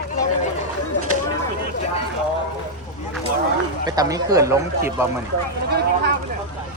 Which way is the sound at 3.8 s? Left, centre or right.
Centre.